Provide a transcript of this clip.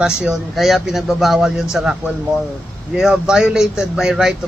Yun, kaya pinagbabawal yun sa Rockwell Mall. You have violated my right to